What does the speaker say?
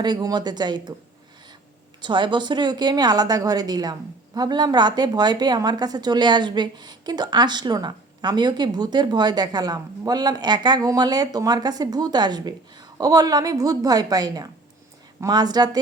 ঘুমাতে চাইতো। 6 বছরে ওকে আমি আলাদা ঘরে দিলাম। ভাবলাম রাতে ভয় পেয়ে আমার কাছে চলে আসবে, কিন্তু আসলো না। আমি ওকে ভূতের ভয় দেখালাম, বললাম একা ঘুমালে তোমার কাছে ভূত আসবে। ও বলল আমি ভূত ভয় পাই না। মাঝরাতে।